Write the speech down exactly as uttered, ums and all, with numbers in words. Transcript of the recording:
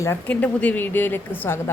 എല്ലാവർക്കും എന്റെ പുതിയ വീഡിയോയിലേക്ക് സ്വാഗതം.